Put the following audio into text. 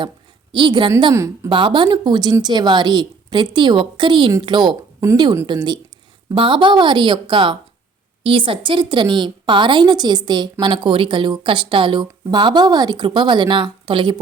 ఈ గ్రంథం బాబాను పూజించే వారి ప్రతి ఒక్కరి ఇంట్లో ఉండి ఉంటుంది. బాబావారి యొక్క ఈ సచ్చరిత్రని పారాయణ చేస్తే మన కోరికలు, కష్టాలు బాబావారి కృప వలన తొలగిపో.